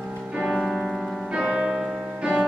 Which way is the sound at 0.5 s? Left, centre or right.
Centre.